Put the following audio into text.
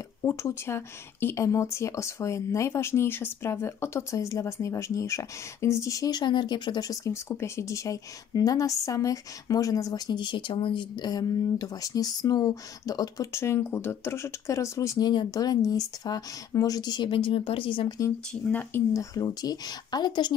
uczucia i emocje, o swoje najważniejsze sprawy, o to, co jest dla Was najważniejsze. Więc dzisiejsza energia przede wszystkim skupia się dzisiaj na nas samych, może nas właśnie dzisiaj ciągnąć do właśnie snu, do odpoczynku, do troszeczkę rozluźnienia, do lenistwa. Może dzisiaj będziemy bardziej zamknięci na innych ludzi, ale też nie